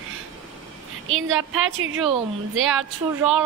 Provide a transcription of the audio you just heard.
In the pantry room, there are two rollers.